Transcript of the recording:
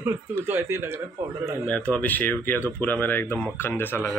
तू तो ऐसे ही लग रहा है पाउडर डाला। मैं तो अभी शेव किया तो पूरा मेरा एकदम मक्खन जैसा लग।